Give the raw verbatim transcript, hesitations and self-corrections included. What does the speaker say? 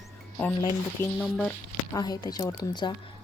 Online booking number आहे, त्याच्यावर तुमचा.